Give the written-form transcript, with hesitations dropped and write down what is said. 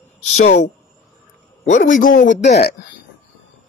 So, where are we going with that?